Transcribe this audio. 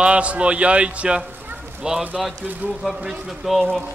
Масло, яйця, благодаттю Духа Пресвятого.